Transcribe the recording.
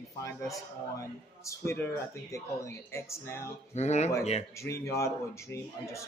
Find us on Twitter. I think they're calling it X now. Mm-hmm. But Yeah. DreamYard or Dream.